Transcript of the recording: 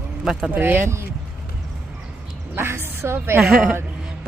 Bastante bien. Mazo, pero.